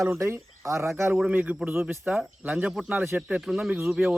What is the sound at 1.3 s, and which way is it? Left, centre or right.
Speech, right.